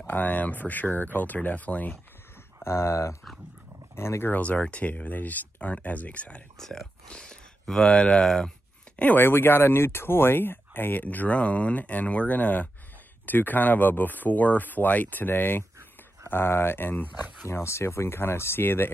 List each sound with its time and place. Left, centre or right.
0.0 s speech: left
2.6 s speech: left
4.3 s speech: left
6.6 s speech: centre
8.9 s speech: left
9.2 s speech: left
17.5 s speech: left